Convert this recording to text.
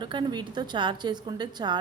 కానీ వీటితో చారు చేసుకుంటే చాలా.